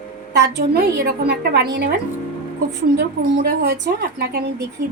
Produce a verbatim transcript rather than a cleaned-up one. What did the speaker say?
তার জন্যই এরকম একটা বানিয়ে নেবেন। খুব সুন্দর কুড়মুড়ে হয়েছে, আপনাকে আমি দেখিয়ে।